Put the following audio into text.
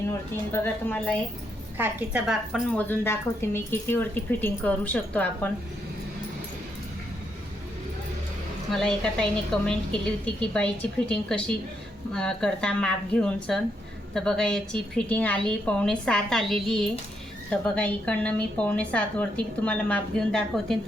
वरती बघा, तुम्हाला एक खाकीचा भाग पण मोजून दाखवते मी, कितीवरती फिटिंग करू शकतो आपण. मला एका ताईने कमेंट केली होती की बाईची फिटिंग कशी करता माप घेऊन सण. तर बघा, याची फिटिंग आली 6.75 आलेली आहे. तर बघा, इकडनं मी 6.75वरती तुम्हाला माप घेऊन दाखवते.